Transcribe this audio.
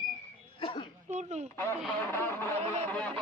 Tudu.